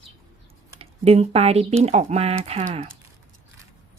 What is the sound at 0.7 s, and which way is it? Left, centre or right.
Speech, right.